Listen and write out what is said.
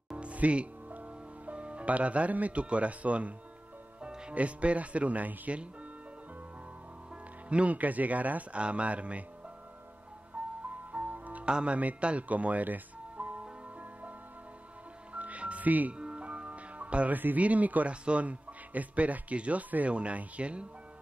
Si, para darme tu corazón, esperas ser un ángel, nunca llegarás a amarme. Ámame tal como eres. Si, para recibir mi corazón, esperas que yo sea un ángel,